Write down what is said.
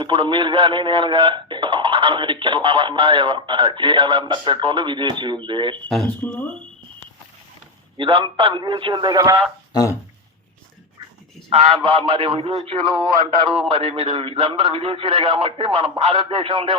ఇప్పుడు మీరు కానీ నేను కానీ వెళ్ళాలన్నా ఏమన్నా చేయాలన్నా పెట్రోల్ విదేశీయులది, ఇదంతా విదేశీయులదే కదా. మరి విదేశీయులు అంటారు, మరి మీరు వీళ్ళందరూ విదేశీయులే కాబట్టి మన భారతదేశం.